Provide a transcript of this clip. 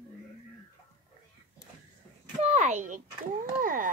There you go.